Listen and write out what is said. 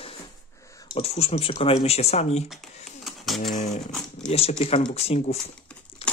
Otwórzmy, przekonajmy się sami. Jeszcze tych unboxingów.